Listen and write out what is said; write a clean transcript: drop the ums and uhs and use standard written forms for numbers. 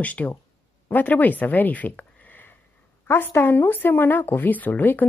Știu. Va trebui să verific. Asta nu semăna cu visul lui când